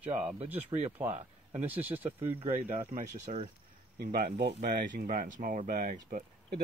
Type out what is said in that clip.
Job, but just reapply. And this is just a food grade diatomaceous earth. You can buy it in bulk bags, you can buy it in smaller bags, but it